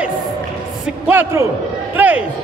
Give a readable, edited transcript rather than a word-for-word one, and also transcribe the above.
4, 3.